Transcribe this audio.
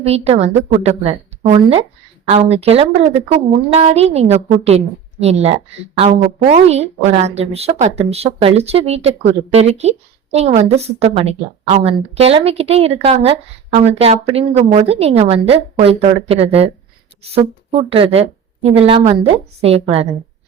வீட்டை வந்து கூட்டக்கூடாது. ஒண்ணு, அவங்க கிளம்புறதுக்கு முன்னாடி நீங்க கூட்டிடணும். இல்ல அவங்க போய் ஒரு 5 நிமிஷம் 10 நிமிஷம் கழிச்சு வீட்டை பெருக்கி நீங்க வந்து சுத்தம் பண்ணிக்கலாம். அவங்க கிளம்பிக்கிட்டே இருக்காங்க அவங்க அப்படிங்கும் போது நீங்க வந்து போய் துடைக்கிறது, கூட்டுறது இதெல்லாம் வந்து செய்யக்கூடாதுங்க.